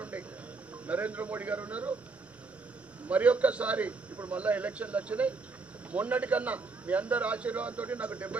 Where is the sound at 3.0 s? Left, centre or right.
Centre.